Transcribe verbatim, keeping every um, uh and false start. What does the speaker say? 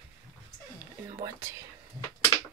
What?